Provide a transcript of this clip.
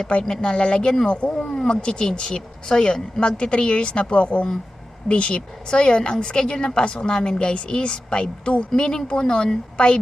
Department na lalagyan mo kung mag-change shift. So yun, magti 3 years na po akong day shift. So yun, ang schedule ng pasok namin, guys, is 5-2. Meaning po nun, 5